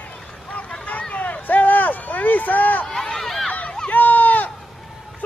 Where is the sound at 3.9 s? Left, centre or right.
Left.